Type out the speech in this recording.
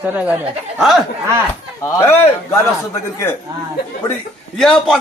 సరే కానీ. ఆ? ఏయ్, గాలి వస్తుంది దగ్గరికి. ఇప్పుడు ఏ పంట?